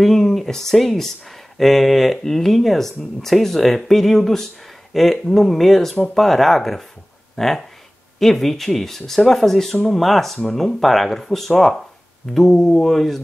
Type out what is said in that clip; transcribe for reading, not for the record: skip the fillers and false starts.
Seis linhas, seis períodos no mesmo parágrafo, né? Evite isso. Você vai fazer isso no máximo num parágrafo só, duas